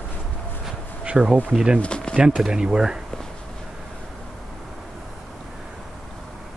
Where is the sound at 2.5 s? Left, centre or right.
Centre.